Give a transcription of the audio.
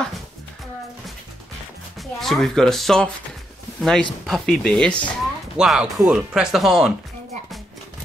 Yeah. So we've got a soft, nice puffy base. Yeah. Wow, cool. Press the horn. And that one.